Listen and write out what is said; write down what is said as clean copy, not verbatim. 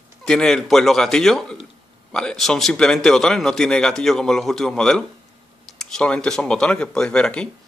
Tiene pues los gatillos, ¿vale? Son simplemente botones, no tiene gatillo como los últimos modelos. Solamente son botones que podéis ver aquí.